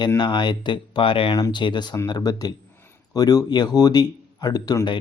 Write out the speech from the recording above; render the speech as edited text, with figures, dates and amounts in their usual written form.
എന്ന ആയത്ത് പാരായണം ചെയ്ത സന്ദർഭത്തിൽ ഒരു യഹൂദി അടുത്തുണ്ടായിരുന്നു.